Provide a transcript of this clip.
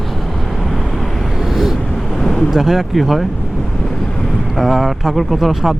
দেখা যাক কি হয়। ঠাকুর কতটা সাথ।